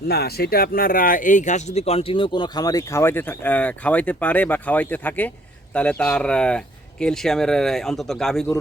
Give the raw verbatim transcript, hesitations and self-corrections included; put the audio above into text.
না, সেটা আপনার আহ, এই ঘাস যদি কন্টিনিউ কোনো খামারি খাওয়াইতে থাক- আহ, খাওয়াইতে পারে বা খাওয়াইতে থাকে, তাহলে তার ক্যালসিয়ামের আহ, অন্তত গাভী গরুর।